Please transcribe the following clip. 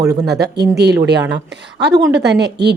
ഒഴുകുന്നത് ഇന്ത്യയിലൂടെയാണ്. അതുകൊണ്ട് തന്നെ ഈ